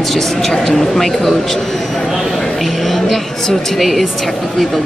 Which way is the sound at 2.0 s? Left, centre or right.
Centre.